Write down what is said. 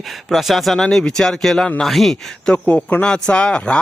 प्रशासनाने विचार केला नाही तर कोकणाचा.